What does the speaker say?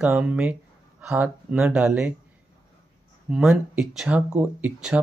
काम में हाथ न डालें। मन इच्छा को इच्छा।